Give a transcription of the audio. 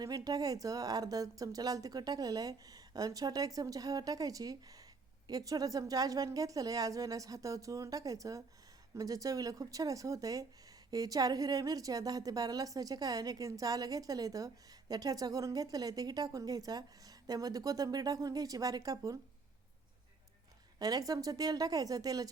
मीठ टाकायचं, अर्धा चमचा लाल तिखट टाकलेलं आहे आणि छोटा एक चमचा हळद टाकायची. एक छोटा चमचा अजवाईन घेतलेलं आहे, अजवाईन असं हातावर चोळून टाकायचं, म्हणजे चवीला खूप छान असं होतं आहे. हे 4 हिरव्या मिरच्या, 10 ते 12 लसणाच्या काळ्या आणि 1 इंच आलं घेतलेलं आहे, इथं त्या ठेचा करून घेतलेलं आहे, तेही टाकून घ्यायचा. त्यामध्ये कोथिंबीर टाकून घ्यायची बारीक कापून आणि 1 चमचा तेल टाकायचं. तेलाच्या.